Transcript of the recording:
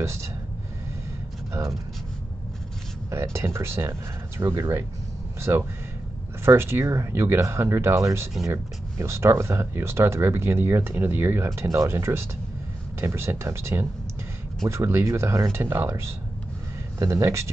At 10%. It's a real good rate. So the first year you'll get $100 in your, you'll start at the very beginning of the year. At the end of the year you'll have $10 interest, 10% times 10, which would leave you with $110. Then the next